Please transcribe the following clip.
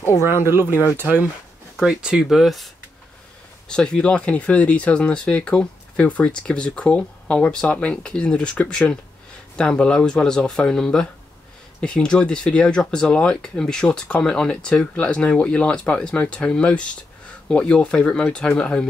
All round a lovely motorhome, great two berth. So if you'd like any further details on this vehicle, feel free to give us a call. Our website link is in the description down below, as well as our phone number. If you enjoyed this video, drop us a like and be sure to comment on it too. Let us know what you liked about this motorhome most, what your favourite motorhome at home